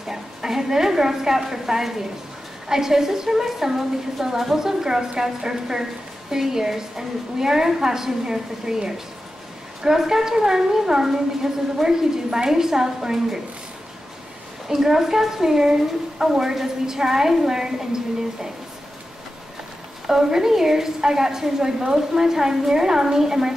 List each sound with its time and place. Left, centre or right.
0.0 s a woman's voice: centre
14.7 s a woman's voice: centre
20.1 s a woman's voice: right